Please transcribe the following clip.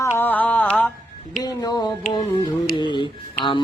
দিন বন্ধুরে।